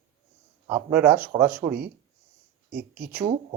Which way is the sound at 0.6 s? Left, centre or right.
Centre.